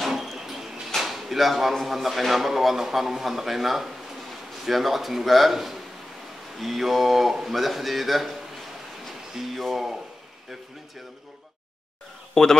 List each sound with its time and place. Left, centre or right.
0.0 s a sound: centre
0.8 s drawer open or close: centre
1.9 s a man's voice: centre
9.3 s a man's voice: centre
12.4 s speech: centre